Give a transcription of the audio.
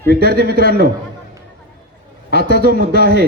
विद्यार्थी मित्रांनो, आजचा जो मुद्दा आहे.